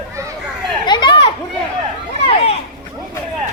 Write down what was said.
2.